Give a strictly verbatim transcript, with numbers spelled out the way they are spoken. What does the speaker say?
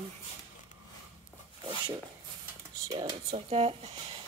Oh shoot. So yeah, it's like that.